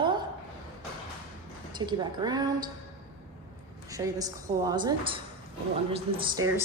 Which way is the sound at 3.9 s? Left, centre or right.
Centre.